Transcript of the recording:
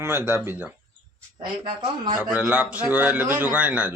દાબી જાઉં. આપણે લાપસી હોય એટલે બીજું કાંઈ ના.